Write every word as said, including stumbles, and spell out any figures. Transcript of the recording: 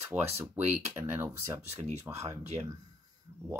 twice a week, and then obviously I'm just gonna use my home gym, what